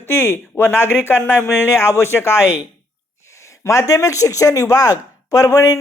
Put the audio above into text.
व नागरिकांना मिळणे आवश्यक आहे. माध्यमिक शिक्षण विभाग, परभणी.